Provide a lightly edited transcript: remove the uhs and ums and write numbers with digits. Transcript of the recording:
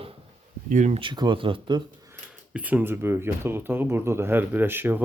22 kvadratlıq üçüncü böyük yataq otağı. Burada da hər bir əşya var.